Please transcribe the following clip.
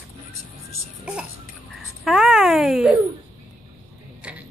Hi.